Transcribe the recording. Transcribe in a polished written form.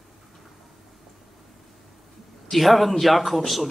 Die Herren Jacobs und